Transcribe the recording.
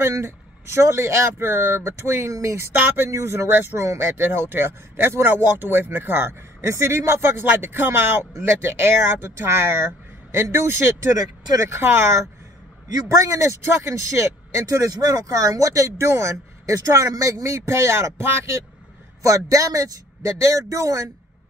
Shortly after, between me stopping using the restroom at that hotel, that's when I walked away from the car. And see, these motherfuckers like to come out, let the air out the tire, and do shit to the car. You bringing this trucking shit into this rental car, and what they doing is trying to make me pay out of pocket for damage that they're doing.